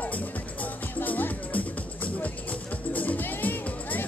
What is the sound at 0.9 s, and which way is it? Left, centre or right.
Music, left.